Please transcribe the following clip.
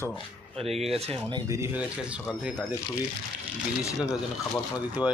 রেগে গেছে, অনেক দেরি হয়ে গেছে সকাল থেকে কাজে খুবই বিজি ছিল, তার জন্য খাবার কোনো দিতে পারি।